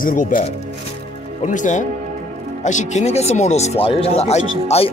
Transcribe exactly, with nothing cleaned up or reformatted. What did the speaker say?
It's gonna go bad. Understand? Actually, can you get some more of those flyers? I, Yeah, I'll get you some. I,